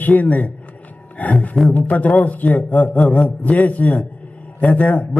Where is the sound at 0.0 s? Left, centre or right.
Left.